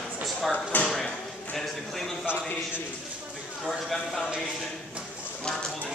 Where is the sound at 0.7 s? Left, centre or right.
Left.